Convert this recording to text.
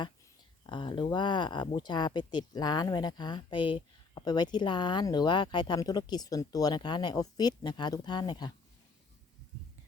หรือว่าบูชาไปติดร้านไว้นะคะ ไปเอาไปไว้ที่ร้านหรือว่าใครทำธุรกิจส่วนตัวนะคะ ในออฟฟิศนะคะ ทุกท่านนะคะ